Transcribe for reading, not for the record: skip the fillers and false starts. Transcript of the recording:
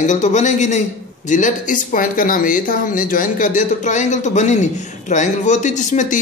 तो बनेगी नहीं। जिलेट इस पॉइंट का नाम ए था, हमने ज्वाइन कर दिया तो ट्रायंगल तो बनी नहीं। ट्रायंगल वो थी जिसमें तीन।